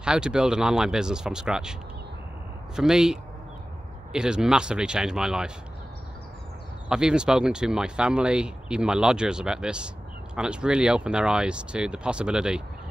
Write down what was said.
How to build an online business from scratch. For me, it has massively changed my life. I've even spoken to my family, even my lodgers about this, and it's really opened their eyes to the possibility.